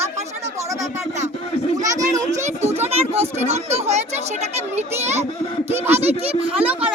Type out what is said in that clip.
ফাঁসানো বড় ব্যাপার না। উনাদের উচিত দুজনের গোষ্ঠীদ্বন্দ্ব হয়েছে সেটাকে মিটিয়ে কিভাবে কি ভালো করা।